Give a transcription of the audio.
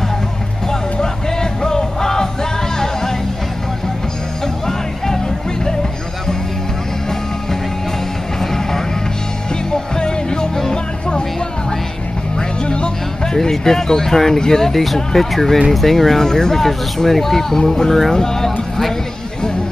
Rock and roll all night and party every day. You know that one came from? Keep on playing your mind for a while. It's really difficult trying to get a decent picture of anything around here because there's so many people moving around.